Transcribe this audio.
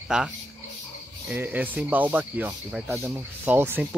Tá? Essa embaúba aqui, ó, que vai estar dando sol 100%.